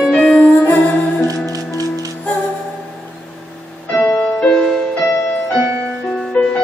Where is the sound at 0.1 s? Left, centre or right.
Centre.